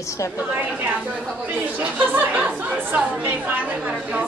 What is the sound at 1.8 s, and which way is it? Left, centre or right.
Speech, centre.